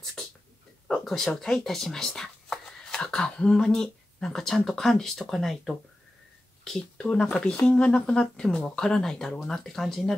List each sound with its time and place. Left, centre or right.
0.9 s speech: centre
6.6 s speech: centre